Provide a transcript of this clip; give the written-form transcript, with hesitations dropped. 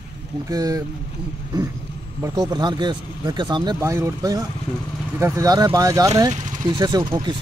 उनके बड़को प्रधान के घर के सामने बाईं रोड पे यहाँ इधर से जा रहे हैं, बाएं जा रहे हैं, पीछे से उठोकी।